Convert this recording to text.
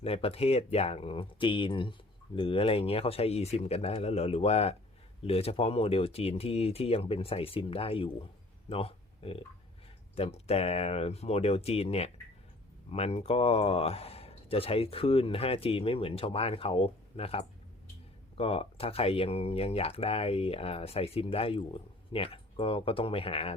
ในประเทศอย่างจีน หรืออะไรเงี้ยเขาใช้ eSIM กันได้แล้วเหรอ หรือว่าเหลือเฉพาะโมเดลจีนที่ยังเป็นใส่ซิมได้อยู่เนาะเออ แต่โมเดลจีนเนี่ย มันก็ จะใช้คลื่น 5G ไม่เหมือนชาวบ้านเขานะครับ ก็ถ้าใครยังอยากได้ใส่ซิมได้อยู่เนี่ยก็ต้องไปหา